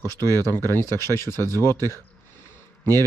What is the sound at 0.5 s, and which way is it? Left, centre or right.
Speech, left.